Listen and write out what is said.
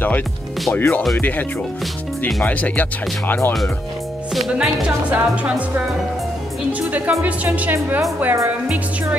就可以懟落去啲 hedgerow，連埋啲石一齊鏟開佢咯。 So the nitrons are transferred into the combustion chamber where a mixture